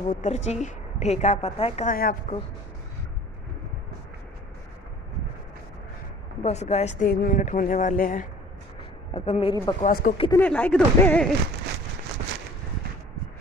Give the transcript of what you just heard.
कबूतर जी, ठेका पता है कहाँ है आपको? बस गाइस 3 मिनट होने वाले हैं। अगर मेरी बकवास को कितने लाइक दोगे?